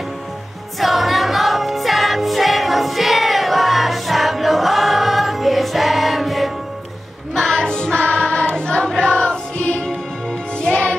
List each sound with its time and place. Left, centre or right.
0.7 s music: centre
7.3 s music: centre